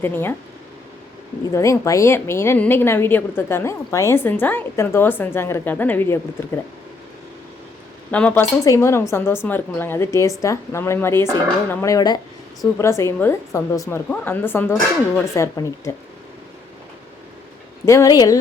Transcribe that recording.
தனியாக. இது வந்து எங்கள் பையன் மெயினாக இன்றைக்கி நான் வீடியோ கொடுத்துருக்காருன்னா, எங்கள் பையன் செஞ்சால் இத்தனை தோசை செஞ்சாங்கிறக்காக தான் நான் வீடியோ கொடுத்துருக்குறேன். நம்ம பசங்க செய்யும்போது நமக்கு சந்தோஷமாக இருக்கும்லங்க. அது டேஸ்ட்டாக நம்மளை மாதிரியே செய்யும்போது, நம்மளை விட சூப்பராக செய்யும்போது சந்தோஷமாக இருக்கும். அந்த சந்தோஷத்தை உங்கள் கூட ஷேர் பண்ணிக்கிட்டேன். இதே மாதிரி.